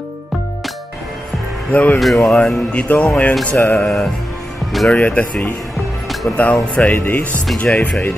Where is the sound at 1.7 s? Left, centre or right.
Centre.